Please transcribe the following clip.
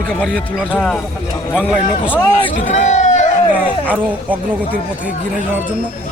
বাড়িয়ে তোলার জন্য, বাংলায় লোকসংস্কৃতিকে আমরা আরও অগ্রগতির পথে এগিয়ে নিয়ে যাওয়ার জন্য।